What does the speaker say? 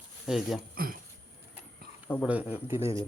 എഴുതിയ ഇവിടെ ഇതിലെഴുതിയ.